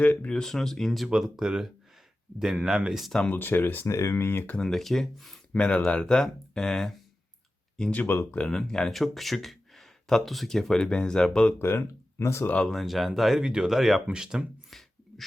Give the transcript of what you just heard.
Biliyorsunuz inci balıkları denilen ve İstanbul çevresinde evimin yakınındaki meralarda inci balıklarının, yani çok küçük tatlı su kefali benzer balıkların nasıl avlanacağına dair videolar yapmıştım.